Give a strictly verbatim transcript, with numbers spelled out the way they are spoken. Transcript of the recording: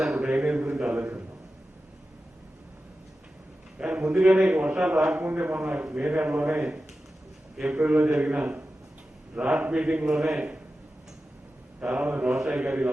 Drainage గురించి ఆలోచిస్తాం. కానీ ముందుగానే వర్షాలు రాకముందే మొన్న మే నెలలోనే, ఏప్రిల్లో జరిగిన డ్రాట్ మీటింగ్లోనే చాలామంది రోశయ్య గారు.